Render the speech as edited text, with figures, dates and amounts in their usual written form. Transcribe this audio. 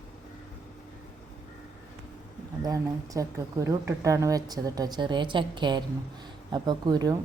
അതാണ് ചക്കക്കുരു ഇട്ടിട്ടാണ് വെച്ചത് കേട്ടോ. ചെറിയ ചക്കയായിരുന്നു. അപ്പോൾ കുരു.